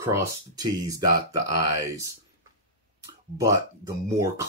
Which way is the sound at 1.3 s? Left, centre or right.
Right.